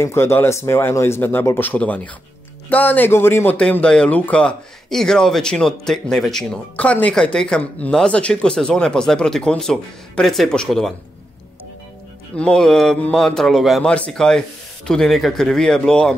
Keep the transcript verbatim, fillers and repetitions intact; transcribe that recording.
Ko je Dallas imel eno izmed najbolj poškodovanih. Da ne govorim o tem, da je Luka igral večino, te, ne večino, kar nekaj tekem na začetku sezone, pa zdaj proti koncu precej poškodovan. Mo, mantralo ga je marsikaj, tudi nekaj krvi je bilo.